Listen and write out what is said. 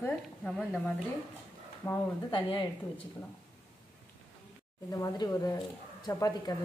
நம்ம இந்த மாதிரி மாவு வந்து தனியாக எடுத்து வச்சுக்கலாம். இந்த மாதிரி ஒரு சப்பாத்தி கல்.